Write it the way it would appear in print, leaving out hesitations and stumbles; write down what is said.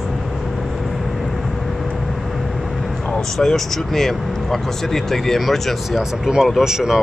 Ali šta je još čudnije, ako sjedite gdje je emergency, ja sam tu malo došao na